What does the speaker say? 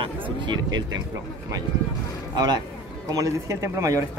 Surgir el Templo Mayor. Ahora, como les decía, el Templo Mayor está